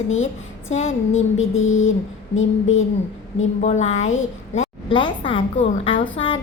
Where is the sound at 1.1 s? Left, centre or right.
Left.